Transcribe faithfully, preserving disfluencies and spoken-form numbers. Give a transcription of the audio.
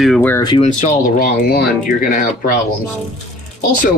Where if you install the wrong one, you're gonna have problems. Also,